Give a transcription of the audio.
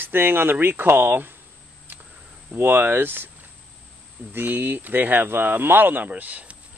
Thing on the recall was they have model numbers.